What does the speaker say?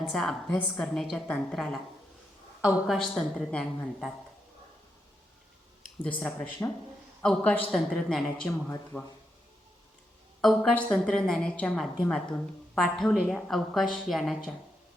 अभ्यास करण्याच्या तंत्राला अवकाश तंत्रज्ञान म्हणतात. दुसरा प्रश्न, अवकाश तंत्रज्ञानाचे महत्त्व. अवकाश तंत्रज्ञानाच्या माध्यमातून पाठवलेल्या अवकाशयानाच्या.